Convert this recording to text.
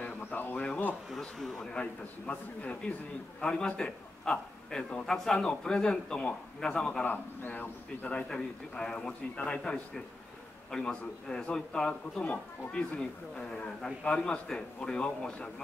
また応援をよろしくお願いいたします。ピースに代わりまして、たくさんのプレゼントも皆様から、送っていただいたり、お持ちいただいたりしております。そういったこともピースになり変わりましてお礼を申し上げます。